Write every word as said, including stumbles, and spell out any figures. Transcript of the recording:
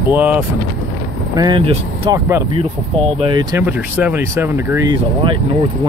Bluff, and man, just talk about a beautiful fall day. Temperature seventy-seven degrees, a light north wind.